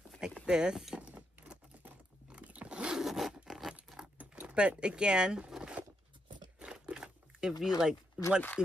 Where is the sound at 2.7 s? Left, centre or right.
Right.